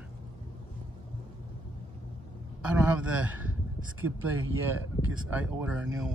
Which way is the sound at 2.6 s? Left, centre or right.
Centre.